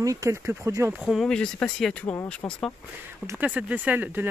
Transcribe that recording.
Mis quelques produits en promo, mais je sais pas s'il y a tout, hein, je pense pas. En tout cas, cette vaisselle de la